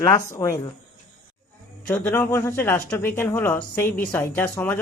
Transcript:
লাসওয়েল। 14 নম্বর প্রশ্ন হচ্ছে, রাষ্ট্রবিজ্ঞান হলো সেই বিষয় যা সমাজ।